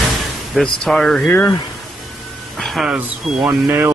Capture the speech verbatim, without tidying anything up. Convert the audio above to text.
This tire here has one nail.